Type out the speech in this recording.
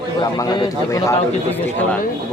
গ্রাম বাংলার ঐতিহ্যবাহী হাডুডু কুস্তি খেলা। খুব।